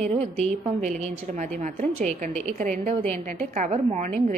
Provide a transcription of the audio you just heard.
మీరు దీపం వెలిగించడం అది మాత్రం చేయకండి. ఇక రెండవది ఏంటంటే కవర్ మార్నింగ్.